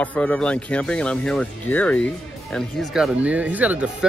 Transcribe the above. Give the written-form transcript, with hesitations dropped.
Off-Road Overland Camping, and I'm here with Gary, and he's got a Defender.